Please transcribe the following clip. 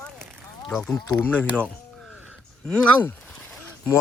ดอกตุ้มๆเลยพี่น้อง เอ้า